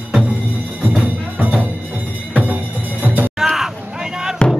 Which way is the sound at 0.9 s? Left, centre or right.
Right.